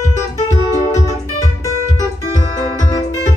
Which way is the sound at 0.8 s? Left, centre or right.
Left.